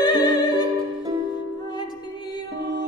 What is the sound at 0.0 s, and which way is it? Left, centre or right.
Music, centre.